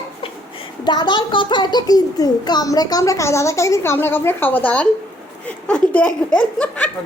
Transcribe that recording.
দাদার কথা এটা কিন্তু, কামড়ে কামড়ে খায়। দাদাকে একদিন কামড়ে কামড়ে খাবো, দাঁড়ান দেখবেন।